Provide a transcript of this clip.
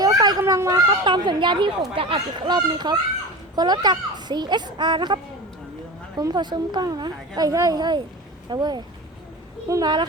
รถไฟกำลังมาครับตามสัญญาที่ผมจะอัดอีกรอบนึงครับ คนรถจาก CSR นะครับ ผมขอซูมกล้องนะเฮ้ยเฮ้ยเฮ้ยเอาเว้ย มันมาแล้ว.